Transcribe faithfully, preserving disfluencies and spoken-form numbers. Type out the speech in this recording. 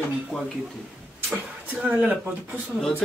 Mokwake te. Tika nalala, pardon, poso.